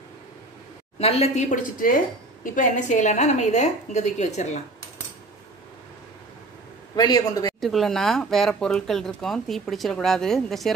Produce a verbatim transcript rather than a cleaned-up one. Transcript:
நல்லா தீ பிடிச்சிட்டு இப்போ என்ன செய்யலாம்னா நம்ம இதை இங்கே தூக்கி வச்சிடலாம். வெளியே கொண்டு போய் வீட்டுக்குள்ளேனா வேறு பொருட்கள் இருக்கும், தீ பிடிச்சிடக்கூடாது. இந்த.